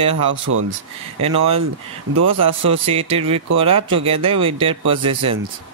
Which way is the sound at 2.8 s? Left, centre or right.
Centre.